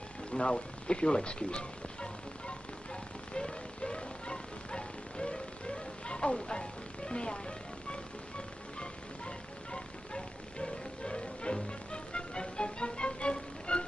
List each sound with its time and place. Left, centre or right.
0.3 s speech: left
3.3 s music: left